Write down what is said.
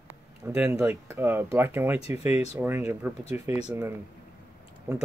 And then like black and white Two-Face, orange and purple Two-Face, and then